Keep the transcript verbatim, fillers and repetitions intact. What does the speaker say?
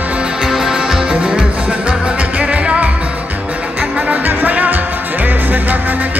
Ese coco que quiere yo, de la calma lo alcanzo yo. Ese coco que